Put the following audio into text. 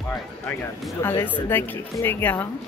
Olha esse daqui, que legal.